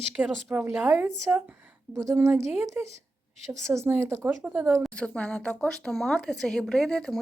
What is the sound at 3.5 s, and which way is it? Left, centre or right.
Speech, right.